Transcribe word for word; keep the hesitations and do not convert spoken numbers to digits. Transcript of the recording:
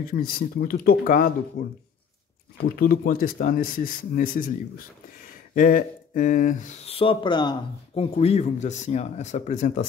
Me sinto muito tocado por, por tudo quanto está nesses, nesses livros. É, é, só para concluir, vamos dizer assim, essa apresentação,